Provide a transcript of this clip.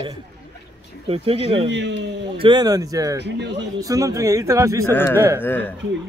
저기는 저희는 이제 수능 중에 1등 할 수 있었는데 네.